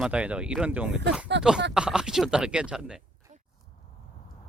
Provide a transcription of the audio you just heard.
다니다가 이런 데 오면 또 아쉬웠다는 괜찮네.